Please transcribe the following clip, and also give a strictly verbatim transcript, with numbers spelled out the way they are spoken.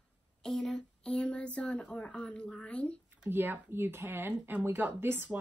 Anna, Amazon or online? Yep, you can. And we got this one.